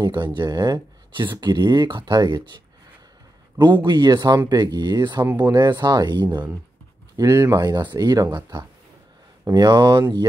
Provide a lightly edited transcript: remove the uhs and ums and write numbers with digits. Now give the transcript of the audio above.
그러니까 이제 지수끼리 같아야겠지. 로그 2의 3 빼기 3분의 4a는 1 마이너스 a랑 같아. 그러면 2.